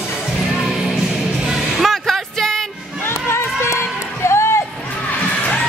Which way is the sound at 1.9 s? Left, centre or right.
Centre.